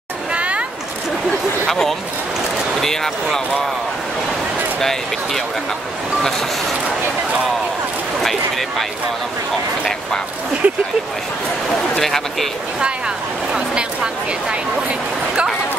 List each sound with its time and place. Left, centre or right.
0.3 s a sound: right
1.7 s speech: centre
4.7 s speech: centre
8.2 s speech: centre
10.6 s speech: right
12.0 s speech: centre